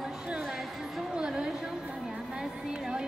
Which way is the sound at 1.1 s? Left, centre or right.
Centre.